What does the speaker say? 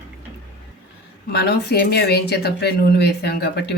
మనం సేమియా వేయించేటప్పుడే నూనె వేసాం కాబట్టి.